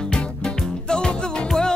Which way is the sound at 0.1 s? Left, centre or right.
Left.